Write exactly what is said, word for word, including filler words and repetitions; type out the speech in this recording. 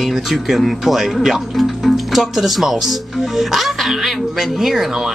That you can play. Yeah. Talk to this mouse. Ah, I haven't been here in a while.